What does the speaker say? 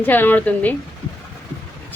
మంచిగా కనబడుతుంది.